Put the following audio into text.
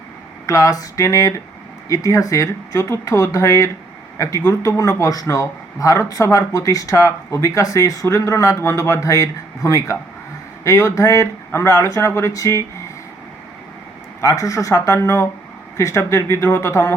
Class 10-এর ইতিহাসের চতুর্থ অধ্যায়ের একটি গুরুত্বপূর্ণ প্রশ্ন, ভারত সভার প্রতিষ্ঠা ও বিকাশে সুরেন্দ্রনাথ বন্দ্যোপাধ্যায়ের ভূমিকা। এই অধ্যায়ের আমরা আলোচনা করেছি 1857 খ্রিস্টাব্দের বিদ্রোহ তথা।